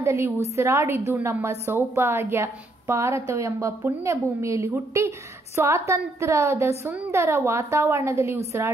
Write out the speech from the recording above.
ಉಸಿರಾಡಿದ್ದು ನಮ್ಮ ಸೌಭಾಗ್ಯ. ಭಾರತವೆಂಬ ಪುಣ್ಯಭೂಮಿಯಲ್ಲಿ ಹುಟ್ಟಿ ಸ್ವಾತಂತ್ರ್ಯದ ಸುಂದರ ವಾತಾವರಣದಲ್ಲಿ.